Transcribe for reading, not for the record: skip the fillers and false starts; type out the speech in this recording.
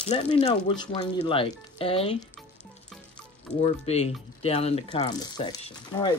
Let me know which one you like, A or B, down in the comment section. All right,